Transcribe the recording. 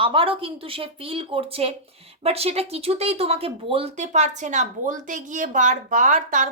আবারও কিন্তু সে ফিল করছে, বাট সেটা কিছুতেই তোমাকে বলতে পারছে না। বলতে গিয়ে বারবার তার